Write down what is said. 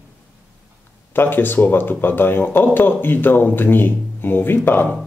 Takie słowa tu padają. Oto idą dni, mówi Pan.